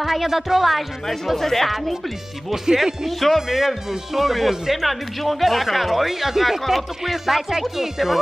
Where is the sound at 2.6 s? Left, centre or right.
Centre.